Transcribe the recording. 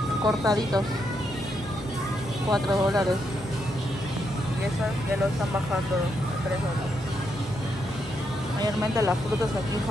Cortaditos, $4. Y eso ya lo están bajando a $3. Mayormente las frutas aquí.